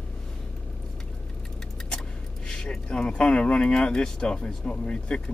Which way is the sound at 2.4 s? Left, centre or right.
Centre.